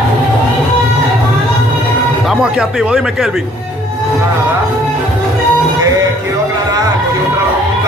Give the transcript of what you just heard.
Estamos aquí activos, dime, Kelvin. Nada. Quiero aclarar algo. Yo trabajo con